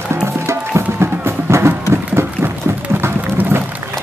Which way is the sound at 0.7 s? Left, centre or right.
Right.